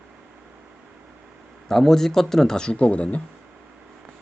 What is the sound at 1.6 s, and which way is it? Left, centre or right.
Speech, centre.